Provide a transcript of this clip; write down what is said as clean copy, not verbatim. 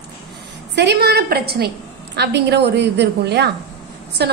செரிமான பிரச்சனை அப்படிங்கிற ஒரு இது இருக்கும் இல்லையா? ஸோ.